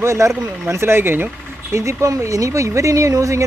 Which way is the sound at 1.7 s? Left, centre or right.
Right.